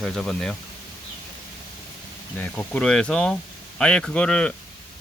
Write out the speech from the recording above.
잘 잡았네요. 네, 거꾸로 해서 아예 그거를.